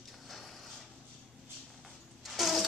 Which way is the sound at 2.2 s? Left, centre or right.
Centre.